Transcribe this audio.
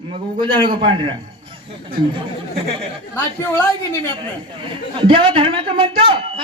मग उगं झालं का पांढरा? नाही, पिवळा आहे की नाही? देवा धर्माचं म्हणतो.